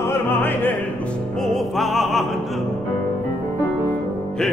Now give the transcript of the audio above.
Meine Lust, o wandern.